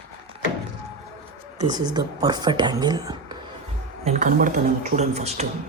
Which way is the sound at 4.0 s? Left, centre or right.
Right.